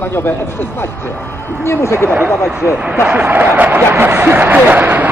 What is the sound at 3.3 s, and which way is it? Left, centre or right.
Speech, right.